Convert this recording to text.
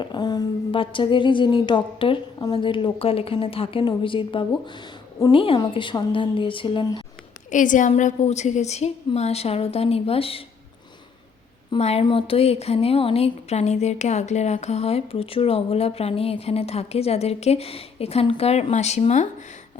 বাচ্চাদেরই যিনি ডক্টর আমাদের লোকাল এখানে থাকেন অভিজিৎ বাবু, উনি আমাকে সন্ধান দিয়েছিলেন। এই যে আমরা পৌঁছে গেছি মা সারদা নিবাস। মায়ের মতোই এখানে অনেক প্রাণীদেরকে আগলে রাখা হয়। প্রচুর অবলা প্রাণী এখানে থাকে, যাদেরকে এখানকার মাসিমা।